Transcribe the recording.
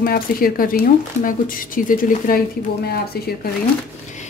मैं आपसे शेयर कर रही हूँ। मैं कुछ चीज़ें जो लिख रही थी वो मैं आपसे शेयर कर रही हूँ।